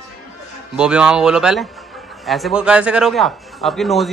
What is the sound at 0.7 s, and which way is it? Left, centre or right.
A man's voice, centre.